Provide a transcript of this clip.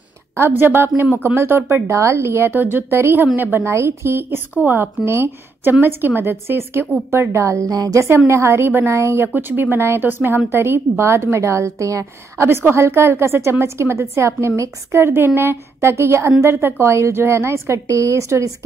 अब जब आपने मुकम्मल तौर पर डाल लिया है तो जो तरी हमने बनाई थी इसको आपने चम्मच की मदद से इसके ऊपर डालना है। जैसे हम निहारी बनाएं या कुछ भी बनाएं तो उसमें हम तरी बाद में डालते हैं। अब इसको हल्का हल्का सा चम्मच की मदद से आपने मिक्स कर देना है ताकि ये अंदर तक ऑयल जो है ना, इसका टेस्ट और इसकी।